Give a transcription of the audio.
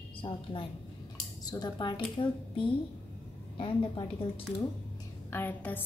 South line. So the particle P and the particle Q are at the